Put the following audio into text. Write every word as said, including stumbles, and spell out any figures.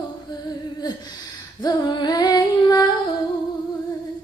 Over the rainbow.